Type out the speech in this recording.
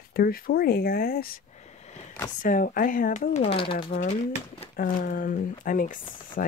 through 40, guys. So I have a lot of them. I'm excited.